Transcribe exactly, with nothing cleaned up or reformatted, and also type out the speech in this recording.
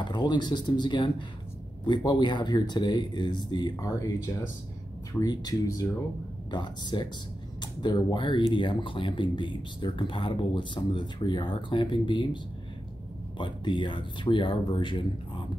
Rapid Holding Systems again. We, what we have here today is the R H S three two zero point six. They're wire E D M clamping beams. They're compatible with some of the three R clamping beams, but the, uh, three R version um,